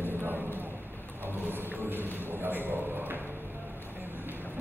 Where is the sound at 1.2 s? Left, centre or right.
Right.